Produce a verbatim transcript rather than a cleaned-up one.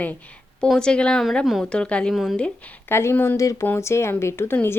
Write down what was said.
পৌঁছে গেলাম আমরা মৌতর কালী মন্দির। কালী মন্দির পৌঁছে আমি বেটু তো নিজে।